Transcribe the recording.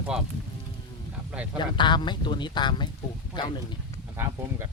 พร้อม ครับไล่เท่านั้น ยังตามไหมตัวนี้ตามไหมปู่91เนี่ย ถามผมกับ